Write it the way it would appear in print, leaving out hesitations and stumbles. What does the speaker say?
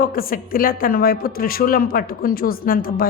ఒక శక్తిలా తన వైపు త్రిశూలం పట్టుకుని చూసినంత.